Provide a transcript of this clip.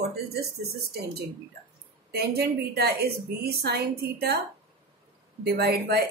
What is this? This is tangent beta. Tangent beta is B sin theta divided by